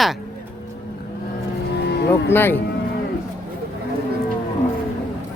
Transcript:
লোক নাই।